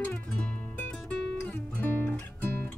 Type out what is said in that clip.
(no speech)